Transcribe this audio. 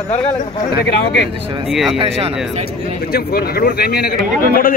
కొంచెం.